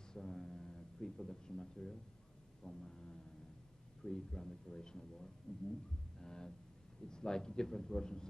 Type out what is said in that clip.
Pre-production material from pre-Grand Declaration of War. It's like different versions.